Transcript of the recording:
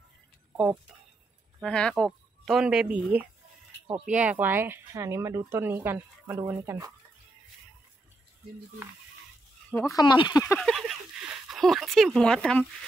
อบนะคะอบต้นเบบี อบแยกไว้อันนี้มาดูต้นนี้กัน มาดูอันนี้กัน หัวขมำ หัวที่หัวทำ